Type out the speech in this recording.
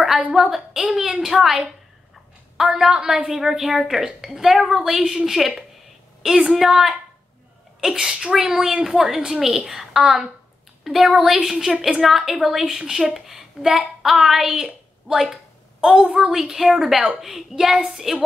As well, that Amy and Ty are not my favorite characters. Their relationship is not extremely important to me. Their relationship is not a relationship that I, like, overly cared about. Yes, it